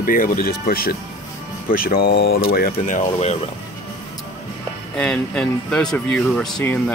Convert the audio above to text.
Be able to just push it all the way up in there, all the way around. And those of you who are seeing